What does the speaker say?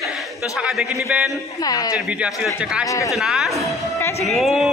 তো সবাই দেখে নিবেন, নাচের ভিডিও আসি যাচ্ছে। কাজ শিখেছে নাচ?